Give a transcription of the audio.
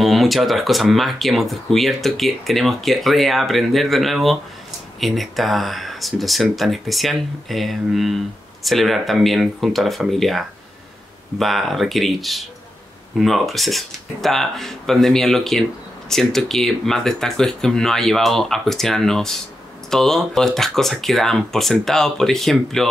Muchas otras cosas más que hemos descubierto que tenemos que reaprender de nuevo en esta situación tan especial. Celebrar también junto a la familia va a requerir un nuevo proceso. Esta pandemia, lo que siento que más destaco es que nos ha llevado a cuestionarnos todo, todas estas cosas que dan por sentado, por ejemplo.